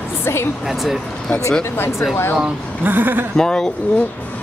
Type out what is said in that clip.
Same. That's it. That's it? That's it. Wrong. Mauro,